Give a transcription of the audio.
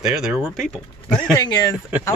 There were people. Funny thing is, I